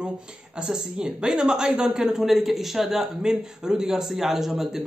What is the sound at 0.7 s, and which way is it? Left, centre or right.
Speech, centre.